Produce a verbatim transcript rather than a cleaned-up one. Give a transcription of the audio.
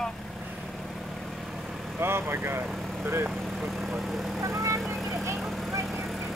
Oh my God. Today is supposed to be. Come around here and get an angle from right here.